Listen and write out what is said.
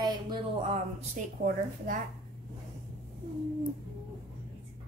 A little steak quarter for that.